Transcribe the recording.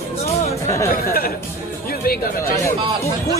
No. You think I'm a Chinese?